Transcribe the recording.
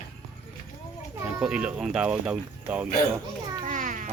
Yan po, ilo ang tawag nito.